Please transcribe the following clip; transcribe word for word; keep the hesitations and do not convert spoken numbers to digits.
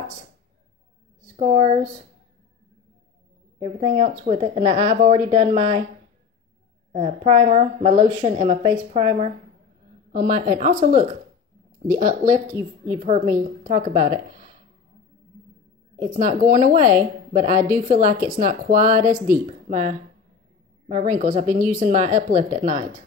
Scars, everything else with it. And I've already done my uh, primer, my lotion, and my face primer on my, and also look, the uplift, you've, you've heard me talk about it. It's not going away, but I do feel like it's not quite as deep. My, my wrinkles, I've been using my uplift at night.